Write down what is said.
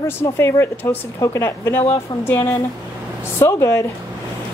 Personal favorite, the toasted coconut vanilla from Dannon. So good.